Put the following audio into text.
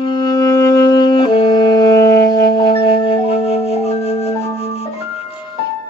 (no speech)